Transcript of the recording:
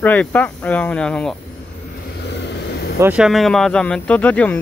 瑞芳，瑞芳红鸟通过。我下面个嘛，咱们多多点。